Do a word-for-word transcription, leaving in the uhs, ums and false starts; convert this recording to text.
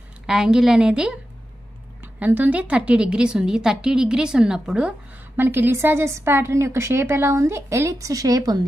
Angle అనేది ఎంత ఉంది? థర్టీ డిగ్రీస్ ఉంది. ఈ థర్టీ డిగ్రీస్ ఉన్నప్పుడు మనకి లిసాజస్ ప్యాటర్న్ యొక్క షేప్ ఎలా ఉంది? ఎలిప్స్ షేప్ ఉంది.